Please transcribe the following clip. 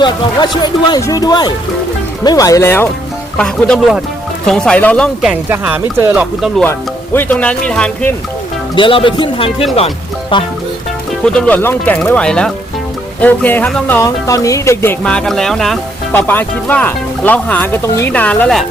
รวจบอกว่าช่วยด้วยช่วยด้วย ไม่ไหวแล้วไปคุณตำรวจ สงสัยเราล่องแก่งจะหาไม่เจอหรอกคุณตำรวจ อุ้ยตรงนั้นมีทางขึ้น เดี๋ยวเราไปขึ้นทางขึ้นก่อนไป คุณตำรวจล่องแก่งไม่ไหวแล้ว โอเคครับน้องๆ ตอนนี้เด็กๆมากันแล้วนะป๊าป๊าคิดว่าเราหากันตรงนี้นานแล้วแหละ